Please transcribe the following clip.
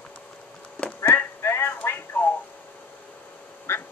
Rip Van Winkle. Rip.